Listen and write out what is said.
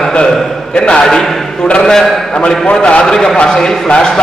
എന്നാടി. തുടർന്ന് നമ്മൾ ഇപ്പോഴത്തെ ആധുനിക ഭാഷയിൽ ഫ്ലാഷ്.